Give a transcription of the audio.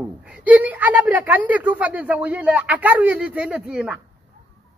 I ni Ala bira ka n de to faden sago ye la, a karu ye li te le tiye ma.